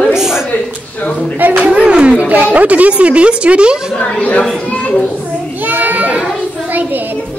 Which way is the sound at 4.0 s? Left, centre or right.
Left.